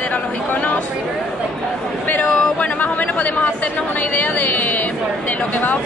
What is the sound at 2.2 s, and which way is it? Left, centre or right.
Speech, left.